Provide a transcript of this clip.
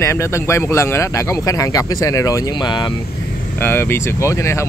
Em đã từng quay một lần rồi đó, đã có một khách hàng cọc cái xe này rồi, nhưng mà vì sự cố cho nên hơn.